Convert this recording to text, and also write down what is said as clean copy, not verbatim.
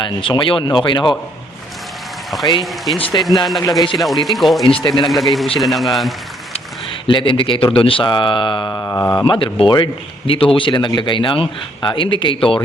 So ngayon, okay na ho. Okay? Instead na naglagay sila, ulitin ko, instead na naglagay ho sila ng LED indicator doon sa motherboard, dito ho sila naglagay ng indicator.